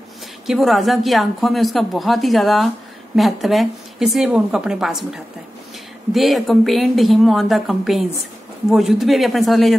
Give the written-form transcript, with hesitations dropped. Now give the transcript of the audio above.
कि वो राजा की आंखों में उसका बहुत ही ज्यादा महत्व है, इसलिए वो उनको अपने पास बिठाता है। They accompanied him on the campaigns, वो युद्ध पे भी अपने साथ ले।